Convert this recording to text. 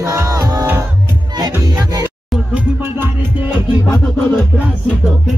No fuimos al garete, esquivando todo el tránsito.